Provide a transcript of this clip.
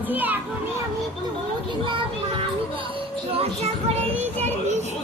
এখনই আমি একটু উঠলাম, আমি লজ্জা করে নিয়েছি আর।